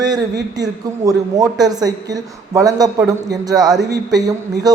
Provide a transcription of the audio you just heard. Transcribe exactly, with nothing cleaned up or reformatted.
வீட்டிற்கும் ஒரு motor cycle வழங்கப்படும் என்ற அறிவிப்பையும் மிக.